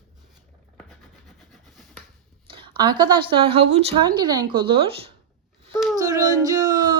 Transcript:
Arkadaşlar, havuç hangi renk olur? Turuncu.